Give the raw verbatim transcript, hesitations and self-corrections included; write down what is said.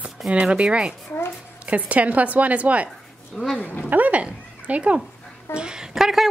And it'll be right. Because ten plus one is what? Eleven. eleven. There you go. Carter, Carter.